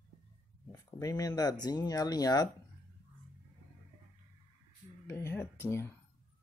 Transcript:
Ficou bem emendadinho, alinhado. Bem retinho.